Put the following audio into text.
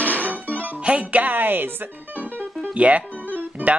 Hey guys! Yeah?